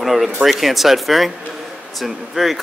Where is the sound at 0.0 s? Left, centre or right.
Centre.